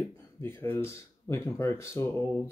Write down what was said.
Because Linkin Park's so old.